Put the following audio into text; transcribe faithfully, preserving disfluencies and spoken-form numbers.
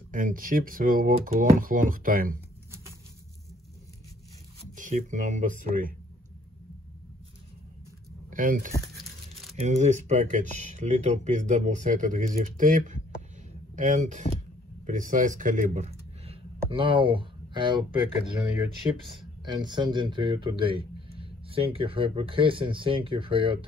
And chips will work long, long time. Chip number three. And in this package, little piece double-sided adhesive tape and precise caliber. Now I'll package in your chips and send it to you today. Thank you for your purchase and thank you for your time.